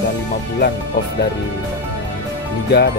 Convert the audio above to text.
5 bulan off dari liga.